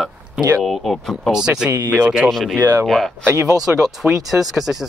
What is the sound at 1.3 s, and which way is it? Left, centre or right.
Speech, centre.